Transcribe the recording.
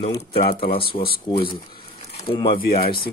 Não trata lá suas coisas com uma viagem.